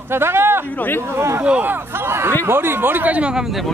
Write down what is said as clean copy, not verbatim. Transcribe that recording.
자, 나가! 우리? 머리까지만 가면 돼. 머리.